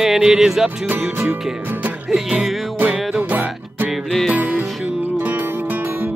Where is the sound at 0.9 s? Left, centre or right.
Right.